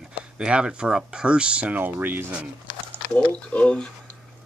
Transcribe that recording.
They have it for a personal reason. Bulk of.